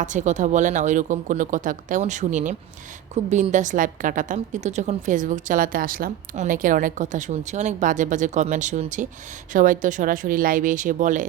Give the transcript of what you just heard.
আছে কথা বলে না, ওইরকম কোনো কথা তেমন শুনিনি। খুব বিন্দাস লাইফ কাটাতাম। কিন্তু যখন ফেসবুক চালাতে আসলাম, অনেকের অনেক কথা শুনছি, অনেক বাজে বাজে কমেন্ট শুনছি। সবাই তো সরাসরি লাইভে এসে বলে।